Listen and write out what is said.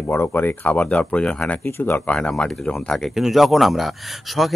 বড় করে, খাবার দেওয়ার প্রয়োজন হয় না, কিছু দরকার হয় না মাটিতে যখন থাকে। কিন্তু যখন আমরা শখের